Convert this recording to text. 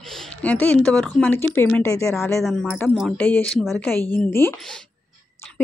అయితే ఇంతవరకు మనకి పేమెంట్ అయితే రాలేదన్నమాట. మానిటైజేషన్ వరకు అయ్యింది.